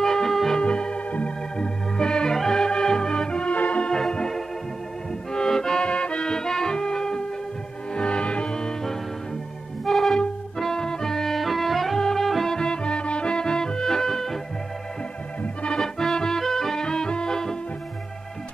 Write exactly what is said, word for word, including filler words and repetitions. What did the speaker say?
(no speech)